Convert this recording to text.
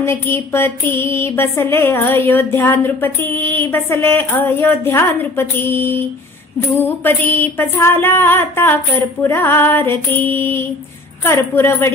जानकीपती बसले अयोध्या नृपती, बसले अयोध्या नृपती. धूप दीप झाला आता कर्पूरारती. कर्पूरवडी.